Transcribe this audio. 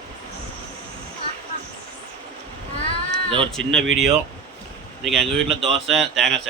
இது ஒரு சின்ன வீடியோ. இன்றைக்கி எங்கள் வீட்டில் தோசை தேங்காய்.